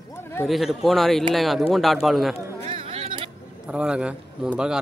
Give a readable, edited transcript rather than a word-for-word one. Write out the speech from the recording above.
பெரிய செட்டு போனார், இல்லைங்க, அதுவும் டாட் பாலுங்க. பரவாயில்லைங்க, 3 பாலுக்கு.